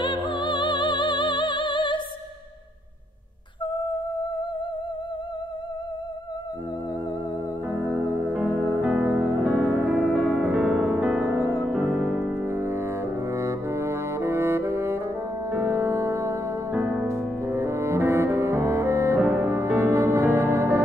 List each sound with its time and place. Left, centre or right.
0.0 s music: left
7.7 s music: right
10.1 s music: centre
11.5 s music: centre
12.4 s brass instrument: right
15.5 s music: right
16.7 s music: right